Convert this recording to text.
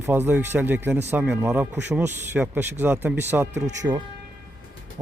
Fazla yükseleceklerini sanmıyorum. Arap kuşumuz yaklaşık zaten bir saattir uçuyor.